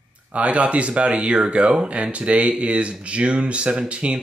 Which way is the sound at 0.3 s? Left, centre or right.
Right.